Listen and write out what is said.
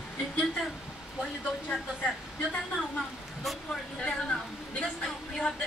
You tell. Why you don't have to tell? You tell now, ma'am. Don't worry, you tell now. Because you have the